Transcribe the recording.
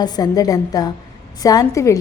సందడంతా శాంతి.